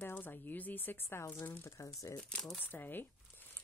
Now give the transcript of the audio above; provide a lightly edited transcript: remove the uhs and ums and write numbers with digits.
Bells. I use E6000 because it will stay.